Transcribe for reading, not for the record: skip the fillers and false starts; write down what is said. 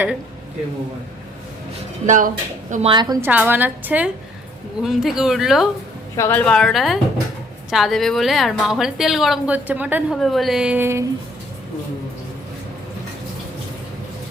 দাও তো মা এখন চা বানাচ্ছে, ঘুম থেকে উঠলো সকাল 12টায়, চা দেবে বলে। আর মা ওখানে তেল গরম করছে, মাটন হবে বলে।